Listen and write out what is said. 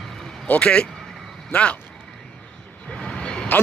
Okay? Now,